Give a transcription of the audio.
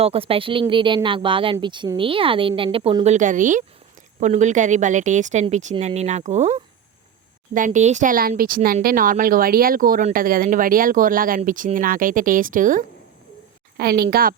ఒక special ingredient నాకు బాగా అనిపించింది, అదేంటంటే పునుగుల కర్రీ. పునుగుల కర్రీ భలే టేస్ట్ అనిపించిందండి నాకు. దాని టేస్ట్ ఎలా అనిపించింది అంటే నార్మల్గా వడియాల కూర ఉంటుంది కదండి, వడియాల కూరలాగా అనిపించింది నాకైతే టేస్ట్. అండ్ ఇంకా.